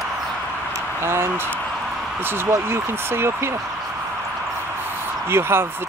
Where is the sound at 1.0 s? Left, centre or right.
Right.